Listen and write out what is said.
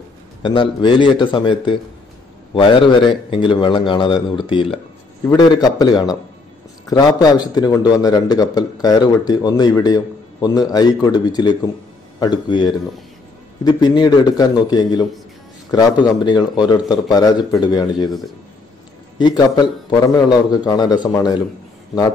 എന്നാൽ വേലിയേറ്റ സമയത്ത് വയറ് വരെ എങ്കിലും വെള്ളം കാണാതെ നിവൃത്തിയില്ല. ഇവിടെ ഒരു കപ്പൽ കാണാം. സ്ക്രാപ്പ് ആവശ്യത്തിന് കൊണ്ടുവന്ന രണ്ട് കപ്പൽ കയറുപൊട്ടി ഒന്ന് ഇവിടെയും ഒന്ന് അഴീക്കോട് ബീച്ചിലേക്കും അടുക്കുകയായിരുന്നു. ഇത് പിന്നീട് എടുക്കാൻ നോക്കിയെങ്കിലും സ്ക്രാപ്പ് കമ്പനികൾ ഓരോരുത്തർ പരാജയപ്പെടുകയാണ് ചെയ്തത്. ഈ കപ്പൽ പുറമേ ഉള്ളവർക്ക് കാണാൻ രസമാണേലും.